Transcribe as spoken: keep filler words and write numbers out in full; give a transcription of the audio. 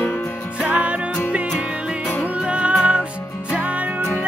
Tired of feeling lost, tired of.